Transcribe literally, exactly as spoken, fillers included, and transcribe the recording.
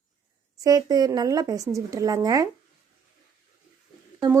சேர்த்து நல்லா பிசைஞ்சு விட்டுறலாங்க.